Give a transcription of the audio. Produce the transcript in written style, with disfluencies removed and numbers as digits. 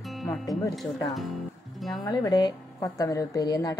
മുട്ടയും പൊരിച്ചു കേട്ടോ. ഞങ്ങളിവിടെ കൊത്തമര ഉപ്പേരി എന്നാ.